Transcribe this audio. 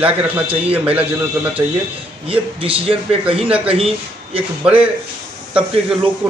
के रखना चाहिए या महिला जनरल करना चाहिए, ये डिसीजन पे कहीं ना कहीं एक बड़े तबके के लोग को।